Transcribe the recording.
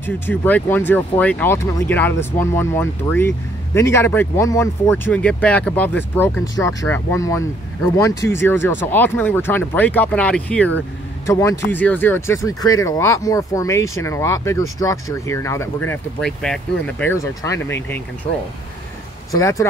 22, break 1048, and ultimately get out of this 1113. Then you got to break 1142 and get back above this broken structure at 11 or 1200. So ultimately we're trying to break up and out of here to 1200. It's just recreated a lot more formation and a lot bigger structure here now that we're going to have to break back through, and the bears are trying to maintain control. So that's what